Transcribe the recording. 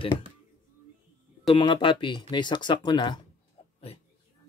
So mga papi, naisaksak ko na. Ay.